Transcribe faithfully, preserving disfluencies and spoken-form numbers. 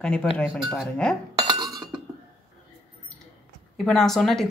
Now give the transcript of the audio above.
கண்டிப்பாக ட்ரை பண்ணி பாருங்கள். இப்போ நான் சொன்ன டிப்ஸ்.